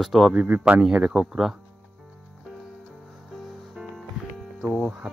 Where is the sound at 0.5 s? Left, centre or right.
Right.